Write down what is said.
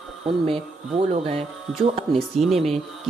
उनमें वो लोग हैं जो अपने सीने में।